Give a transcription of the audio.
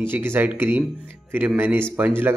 नीचे की side cream, फिर मैंने स्पंज लगा।